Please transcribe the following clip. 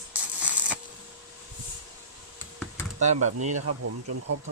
แต้มแบบนี้นะครับผมจนครบ